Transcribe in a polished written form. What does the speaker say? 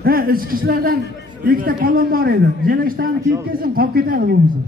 Ha, ichki ishlardan ikkita polvon bor edi. Jelakshtanni kiyib kelsin, qolib ketadi bo'lmasa.